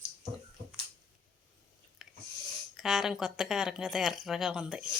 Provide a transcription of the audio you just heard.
కారం కొత్త కారం కదా, ఎర్రగా ఉంది.